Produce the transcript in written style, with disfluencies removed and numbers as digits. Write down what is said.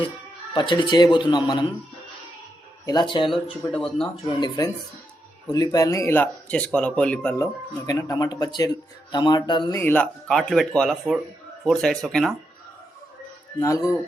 పచ్చడి చేయబోతున్నాం మనం. ఎలా చేయాలో చూపెట్టబోతున్నాం చూడండి ఫ్రెండ్స్. ఉల్లిపాయలని ఇలా చేసుకోవాలి ఒక ఉల్లిపాయల్లో, ఓకేనా. టమాటా పచ్చడి టమాటాలని ఇలా కాట్లు పెట్టుకోవాలా ఫోర్ సైడ్స్, ఓకేనా. నాలుగు.